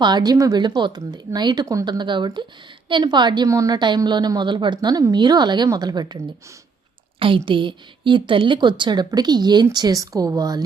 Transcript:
పాడ్యము వెళ్ళిపోతుంది, నైట్కు ఉంటుంది కాబట్టి నేను పాడ్యము ఉన్న టైంలోనే మొదలు పెడుతున్నాను. మీరు అలాగే మొదలు పెట్టండి. అయితే ఈ తల్లికి వచ్చేటప్పటికి ఏం చేసుకోవాలి?